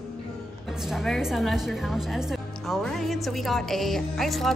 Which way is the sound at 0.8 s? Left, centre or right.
Centre.